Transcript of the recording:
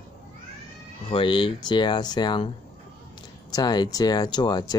回家乡，在家做。